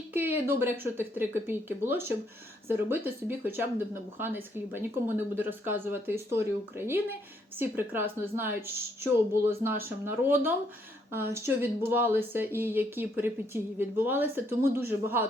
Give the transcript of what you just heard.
Добре, якщо тих 3 копійки було, щоб заробити собі хоча б на буханець хліба. Нікому не буду розказувати історію України. Всі прекрасно знають, що було з нашим народом, що відбувалося і які перипетії відбувалися. Тому дуже багато.